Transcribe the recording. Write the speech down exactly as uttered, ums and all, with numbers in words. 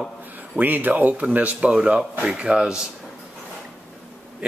We need to open this boat up because